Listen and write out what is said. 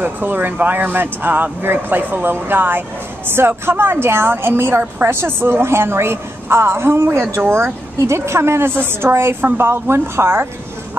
A cooler environment, very playful little guy. So come on down and meet our precious little Henry, whom we adore. He did come in as a stray from Baldwin Park.